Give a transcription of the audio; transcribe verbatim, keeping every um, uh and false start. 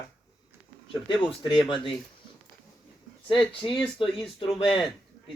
Щоб ти був стриманий. Це чисто інструмент.